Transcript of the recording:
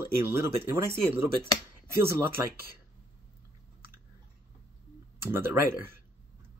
A little bit, and when I say a little bit, it feels a lot like I'm not the writer.